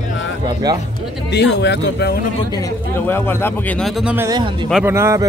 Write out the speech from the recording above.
Gracias. Dijo, voy a comprar uno porque y lo voy a guardar porque no, estos no me dejan, dijo. No, por nada, pero.